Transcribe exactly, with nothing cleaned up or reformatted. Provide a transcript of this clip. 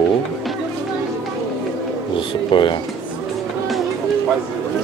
Засыпаю.